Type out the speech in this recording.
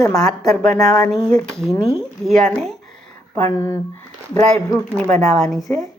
માતર બનાવવાની છે ઘીની હિયાને, પણ ડ્રાય ફ્રૂટની બનાવવાની છે.